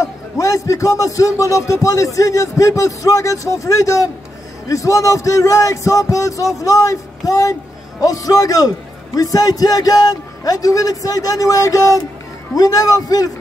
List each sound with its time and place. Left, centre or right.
0.0 s a man's voice: left